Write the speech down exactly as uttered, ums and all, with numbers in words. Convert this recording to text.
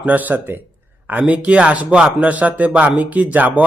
আপনার সাথে। আমি কি আসবো আপনার সাথে বা আমি কি যাব।